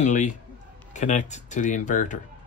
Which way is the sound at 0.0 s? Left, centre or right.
Left.